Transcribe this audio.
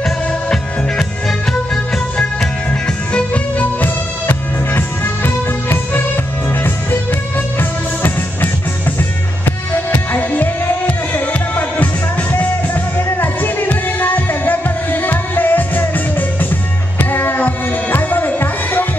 Ahí viene la segunda participante, luego viene la Chilindrina, el tercer participante es el algo de Castro.